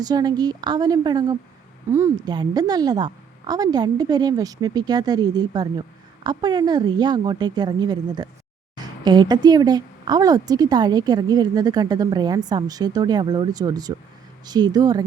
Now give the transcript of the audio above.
ആണെങ്കിൽ അവനും പിണങ്ങും. രണ്ടും നല്ലതാ, അവൻ രണ്ടുപേരെയും വിഷമിപ്പിക്കാത്ത രീതിയിൽ പറഞ്ഞു. അപ്പോഴാണ് റിയ അങ്ങോട്ടേക്ക് ഇറങ്ങി വരുന്നത്. ഏട്ടത്തി എവിടെ? അവൾ ഒറ്റയ്ക്ക് താഴേക്ക് ഇറങ്ങി വരുന്നത് കണ്ടതും റയാൻ സംശയത്തോടെ അവളോട് ചോദിച്ചു. ഷീതു ഉറങ്ങി.